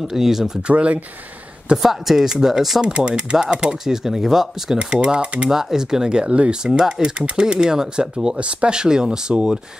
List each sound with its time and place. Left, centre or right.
0.1 s speech: centre
0.7 s speech: right
1.8 s speech: centre
2.8 s speech: right
3.8 s speech: centre
4.7 s speech: right
5.5 s speech: centre; by 6.5 s right
6.6 s speech: centre